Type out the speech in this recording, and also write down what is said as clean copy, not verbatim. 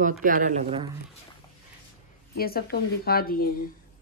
बहुत प्यारा लग रहा है। ये सब तो हम दिखा दिए हैं।